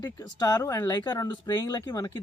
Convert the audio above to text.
Star and Lyca రెండు స్ప్రేయింగ్లకి మనకి.